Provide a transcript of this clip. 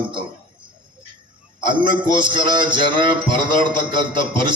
ಅನ್ನಕ್ಕೋಸ್ಕರ ಜನ ಪರದಾಡ್ತಕ್ಕಂಥ ಪರಿಸ್ಥಿತಿ.